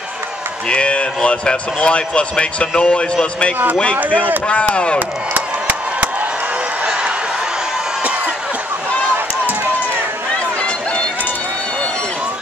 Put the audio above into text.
Again, let's have some life. Let's make some noise. Let's make Wakefield proud.